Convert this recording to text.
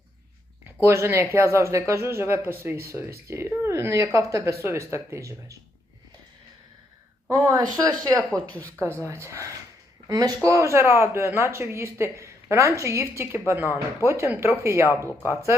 Кожен, як я завжди кажу, живе по своїй совісті. Ну, яка в тебе совість, так ти й живеш. Ой, що ще я хочу сказати? Мишко вже радує, начав їсти. Раніше їв тільки банани, потім трохи яблука. Це